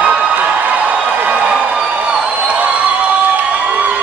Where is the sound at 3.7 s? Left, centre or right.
Right.